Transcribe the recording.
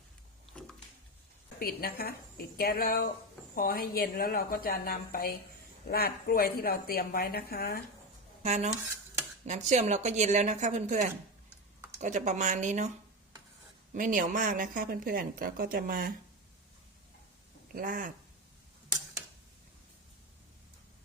ปิดนะคะ ปิดแก๊สแล้วพอให้เย็นแล้วเราก็จะนำไปราดกล้วยที่เราเตรียมไว้นะคะ ค่ะเนาะ น้ำเชื่อมเราก็เย็นแล้วนะคะเพื่อนๆ ก็จะประมาณนี้เนาะ ไม่เหนียวมากนะคะเพื่อนๆแล้วก็จะมา ราด